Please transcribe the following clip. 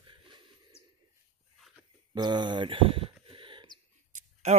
But I